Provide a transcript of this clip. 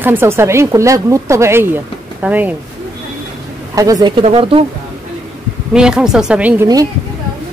75 كلها جلود طبيعية. تمام. حاجة زي كده برضو 175 جنيه.